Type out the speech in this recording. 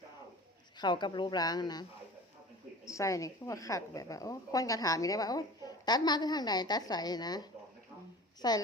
เข้ากับรูปร่างนะ ใส่นี่คือว่าคัก แบบว่า โอ้ คนก็ถามอีกได้ว่า โอ้ ตัดมาแต่ทางใด ตัดไสนะ ใส่